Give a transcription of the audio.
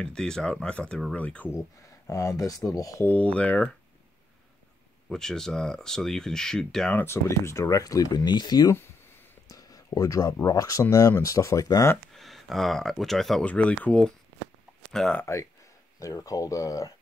These out, and I thought they were really cool. This little hole there, which is so that you can shoot down at somebody who's directly beneath you, or drop rocks on them and stuff like that, which I thought was really cool. They were called